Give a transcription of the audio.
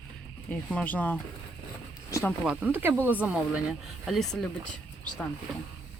Їх можна штампувати. Ну, таке було замовлення. Аліса любить штампики.